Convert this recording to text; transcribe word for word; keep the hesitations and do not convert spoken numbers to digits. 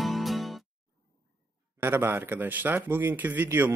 Merhaba arkadaşlar. Bugünkü videomuzda